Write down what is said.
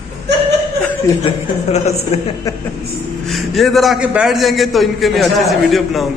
ये देखें जरा हंस रहे हैं। ये इधर आके बैठ जाएंगे तो इनके मैं अच्छी सी वीडियो बनाऊंगा।